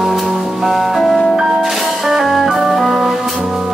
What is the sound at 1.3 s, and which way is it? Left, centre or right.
Organ, centre.